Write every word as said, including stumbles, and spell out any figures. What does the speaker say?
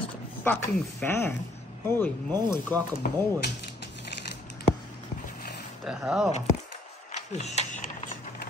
Fucking fan. Holy moly guacamole. What the hell? This shit.